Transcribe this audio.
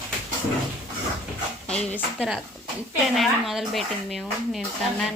అవి విస్తరాకు ఇప్పుడేనండి మొదలుపెట్టింది మేము. నేను కన్నాను.